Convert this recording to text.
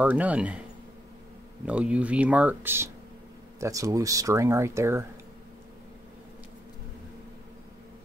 Are none. No UV marks. That's a loose string right there.